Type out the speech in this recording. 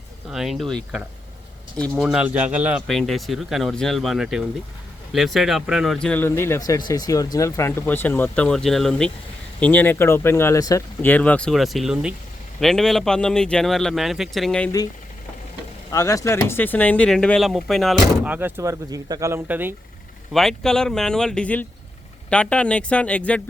And ఇక్కడ ఈ మూడు నాలుగు జాగాల్లో పెయింట్ వేసిర్రు, కానీ ఒరిజినల్ బానటే ఉంది. Left side apron original ఉంది. Left side chassis original, front position మొత్తం ఒరిజినల్ ఉంది. ఇంజన్ ఎక్కడ ఓపెన్ కాలేదు sir. Gear box కూడా సీల్ ఉంది. 2019 జనవరిలో మ్యానుఫ్యాక్చరింగ్ అయింది. ఆగస్టులో రిజిస్ట్రేషన్ అయింది. 2034 ఆగస్టు వరకు జీవితకాలం ఉంటుంది. White colour manual diesel Tata Nexon XZ.